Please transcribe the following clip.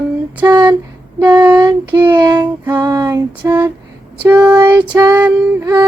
ฉันเดินเคียงข้างฉัน ช่วยฉันให้